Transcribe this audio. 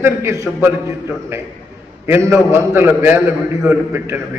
అందరికీ సుపరిచితుడిని, ఎన్నో వందల వేల వీడియోలు పెట్టిన.